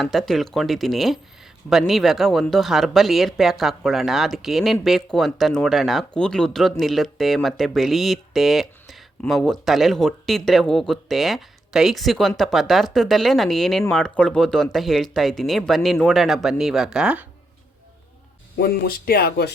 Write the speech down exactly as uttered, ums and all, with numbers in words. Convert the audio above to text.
ಅಂತ ತಿಳ್ಕೊಂಡಿದ್ದೀನಿ. ಬನ್ನಿ, ಇವಾಗ ಒಂದು herbal hair pack ಹಾಕ್ಕೊಳ್ಳೋಣ. ಅದಕ್ಕೆ ಏನೇನು ಬೇಕು ಅಂತ ನೋಡೋಣ. ಕೂದಲು ಉದ್ರೋದು ನಿಲ್ಲುತ್ತೆ, ಮತ್ತು ಬೆಳೆಯುತ್ತೆ, ಮ ತಲೇಲಿ ಹೊಟ್ಟಿದ್ರೆ ಹೋಗುತ್ತೆ. ಕೈಗೆ ಸಿಗುವಂಥ ಪದಾರ್ಥದಲ್ಲೇ ನಾನು ಏನೇನು ಮಾಡ್ಕೊಳ್ಬೋದು ಅಂತ ಹೇಳ್ತಾ ಇದ್ದೀನಿ. ಬನ್ನಿ ನೋಡೋಣ ಬನ್ನಿ. ಇವಾಗ ಒಂದು ಮುಷ್ಟಿ ಆಗುವಷ್ಟು.